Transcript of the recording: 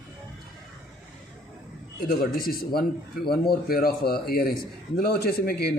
ఇది ఒకటి. This is one more pair of earrings. ఇందులో వచ్చేసి మీకు.